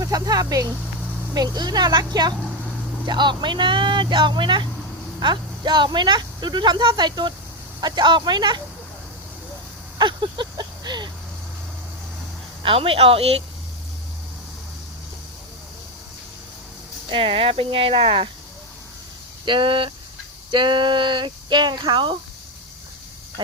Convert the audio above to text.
ทำท่าเบ่ง เบ่งอื้อน่ารักเชียว จะออกไหมนะ จะออกไหมนะ อ่ะจะออกไหมนะ ดูดูทำท่าใส่ตุดอ่ะจะออกไหมนะ เอาไม่ออกอีก แหมเป็นไงล่ะ เจอแกล้งเขา